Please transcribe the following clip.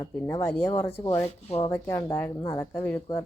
പിന്നെ വലിയ കുറച്ച് കോവയ്ക്ക ഉണ്ടായിരുന്നു, അതൊക്കെ.